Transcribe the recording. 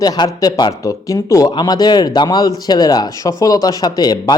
হারতে পারত, কিন্তু আমাদের দামাল ছেলেরা সফলতার সাথে।